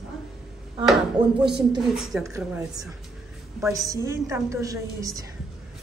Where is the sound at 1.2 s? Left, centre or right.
Right.